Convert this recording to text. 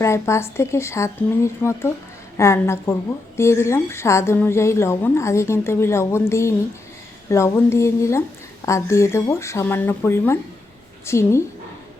প্রায় 5 থেকে 7 মিনিট মতো রান্না করব। দিয়ে দিলাম স্বাদ অনুযায়ী লবণ। আগে কিন্তু আমি লবণ দিইনি, লবণ দিয়ে দিলাম। আর দিয়ে দেবো সামান্য পরিমাণ চিনি।